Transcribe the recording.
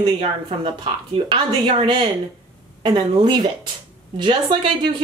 The yarn from the pot. You add the yarn in and then leave it. Just like I do here.